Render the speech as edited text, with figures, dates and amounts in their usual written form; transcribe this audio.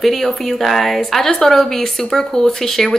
Video for you guys. I just thought it would be super cool to share with